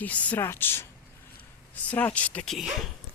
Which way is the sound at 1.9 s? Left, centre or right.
Centre.